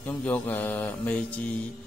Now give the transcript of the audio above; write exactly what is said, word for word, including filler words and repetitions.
ខ្ញុំយកមេជី។